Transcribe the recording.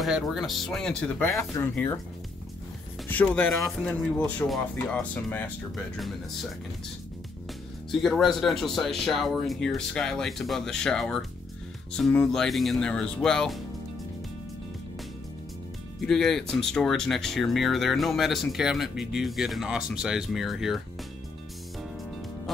Ahead, we're going to swing into the bathroom here, show that off, and then we will show off the awesome master bedroom in a second. So you get a residential size shower in here, skylights above the shower, some mood lighting in there as well. You do get some storage next to your mirror there. No medicine cabinet, but you do get an awesome size mirror here.